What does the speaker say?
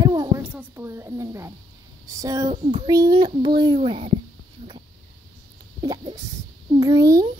Red won't work, so it's blue, and then red. So green, blue, red. Okay. We got this. Green.